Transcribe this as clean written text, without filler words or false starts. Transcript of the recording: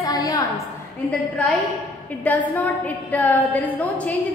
Ions. In the dry, it does not, there is no change in